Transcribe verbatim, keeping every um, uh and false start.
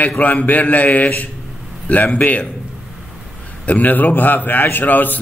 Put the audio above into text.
مايكرو امبير لايش؟ لامبير. بنضربها في عشرة أس.